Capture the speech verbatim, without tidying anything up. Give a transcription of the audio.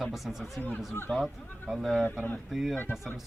Себе сенсаційний результат, але перемогти Аквасервіс.